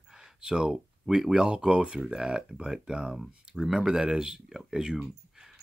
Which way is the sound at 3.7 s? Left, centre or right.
Right.